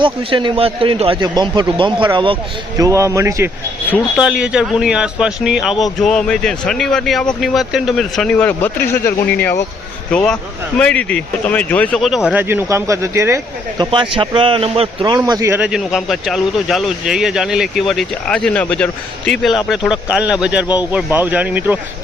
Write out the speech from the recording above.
આવક વિશેની વાત કરીએ તો આજે bumper two bumper આવક જોવા મળી છે. 47,000 ગુણી આસપાસની આવક જોવા મળી છે. શનિવારની આવકની વાત કરીએ તો મિત્રો, શનિવારે 32,000 ગુણીની આવક જોવા મળી હતી. તો તમે જોઈ શકો છો, હરાજીનું કામકાજ અત્યારે કપાસ છાપરા નંબર 3માંથી હરાજીનું કામકાજ ચાલુ હતું. ચાલો જઈએ, જાણી લે કેવા છે આજના બજાર. તે પહેલાં આપણે થોડાક કાલના બજાર ભાવ ઉપર ભાવ જાણી મિત્રો.